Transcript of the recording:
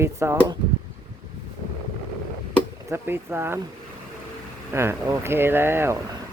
2 speed 3โอเคแล้ว